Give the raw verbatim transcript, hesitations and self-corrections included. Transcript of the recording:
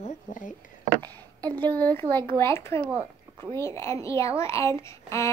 Look like? And they look like red, purple, green, and yellow, and, and.